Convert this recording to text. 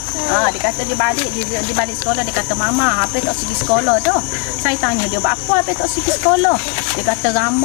Ha, dia kata dia balik sekolah, dia kata, "Mama, apa tak pergi sekolah tu?" Saya tanya dia, "Buat apa apa tak pergi sekolah?" Dia kata ramai.